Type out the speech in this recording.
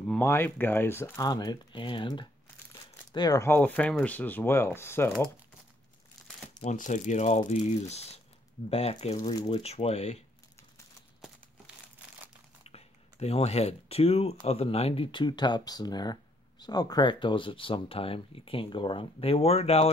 My guys on it, and they are Hall of Famers as well. So once I get all these back every which way, they only had 2 of the 92 Topps in there, so I'll crack those at some time. You can't go wrong. They were $1.